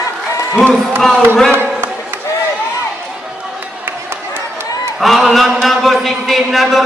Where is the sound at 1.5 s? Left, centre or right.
Right.